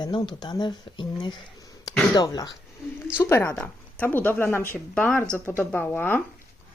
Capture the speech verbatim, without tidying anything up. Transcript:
Będą dodane w innych budowlach. Super Ada. Ta budowla nam się bardzo podobała.